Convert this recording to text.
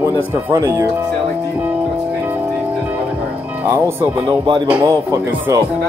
One that's confronting you. Sound like D, what's his name from Digital Underground. I also, but nobody but my own fucking self.